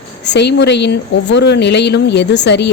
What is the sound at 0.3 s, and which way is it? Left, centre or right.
A woman's voice, left.